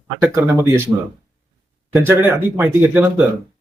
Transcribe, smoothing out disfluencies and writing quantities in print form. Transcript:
अटक करण्यामध्ये यश मिळालं. त्यांच्याकडे अधिक माहिती घेतल्यानंतर.